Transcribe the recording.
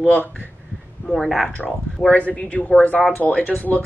Look more natural. Whereas if you do horizontal, it just looks